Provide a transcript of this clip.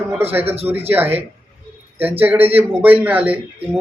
Motorcycle चोरीची आहे. त्यांच्याकडे जे मोबाईल मिळाले ते.